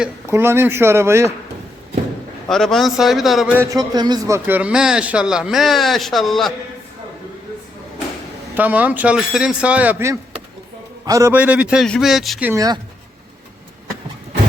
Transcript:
Kullanayım şu arabayı. Arabanın sahibi de arabaya çok temiz bakıyorum. Maşallah, maşallah. Tamam, çalıştırayım, sağ yapayım. Arabayla bir tecrübeye çıkayım ya.